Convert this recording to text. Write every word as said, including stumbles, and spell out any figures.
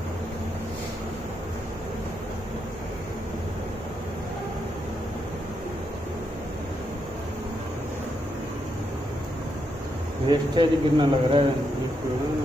Wastage गिरना लग रहा है।